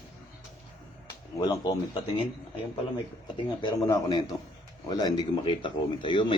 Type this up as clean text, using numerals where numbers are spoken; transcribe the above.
Walang comment. Patingin. Ayun pala, may patingin. Pero muna ako nito. Wala, hindi ko makita comment. Ayun, may